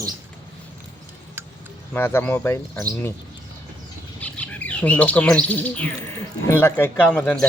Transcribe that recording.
माझा मोबाईल आणि मी. लोक म्हणतील, यांना काही कामधंदा.